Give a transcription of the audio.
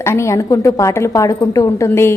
అని అనుకుంటూ పాటలు పాడుకుంటూ ఉంటుంది.